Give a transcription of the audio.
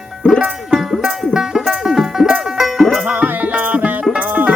হইল রে।